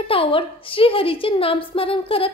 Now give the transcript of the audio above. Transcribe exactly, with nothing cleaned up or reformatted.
तटावर श्रीहरीचे नामस्मरण करत.